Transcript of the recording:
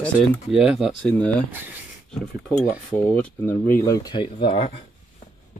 That's in, yeah, that's in there. So if we pull that forward and then relocate that.